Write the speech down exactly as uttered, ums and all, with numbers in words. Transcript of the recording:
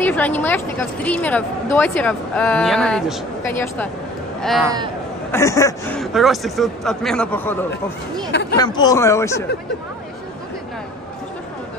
Ненавижу анимешников, стримеров, дотеров. Ненавидишь? Конечно. А. Ростик, тут отмена, походу. Нет. Прям полная вообще. Понимала, я сейчас доту играю. Ну что ж.